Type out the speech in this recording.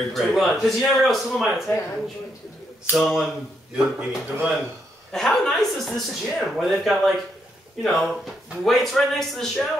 To run, because you never know, someone might attack you. Yeah, I'm going to do. Someone, you need to run. How nice is this gym where they've got, like, you know, weights right next to the shower?